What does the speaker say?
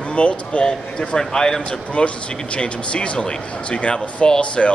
Multiple different items or promotions, so you can change them seasonally. So you can have a fall sale.